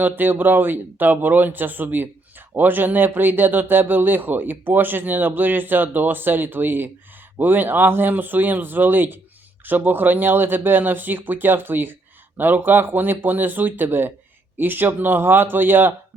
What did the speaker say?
Ти обрав та оборонця собі. Отже, не прийде до тебе лихо, і пошесть не наближиться до оселі твоєї, бо він ангелам своїм звелить, щоб охороняли тебе на всіх путях твоїх, на руках вони понесуть тебе, і щоб нога твоя